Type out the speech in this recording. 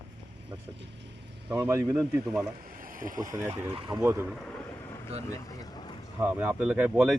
लक्षात घ्या. त्यामुळे माझी विनंती आहे तुम्हाला, उपोषण या ठिकाणी थांबवा तुम्ही. 2 मिनिटं. हां, म्हणजे आपल्याला काय बोलायचं.